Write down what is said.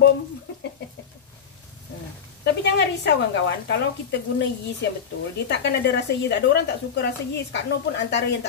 Bom. Tapi jangan risau kawan-kawan, kalau kita guna yeast yang betul, dia takkan ada rasa yeast. Ada orang tak suka rasa yeast. Kak Noh pun antara yang tak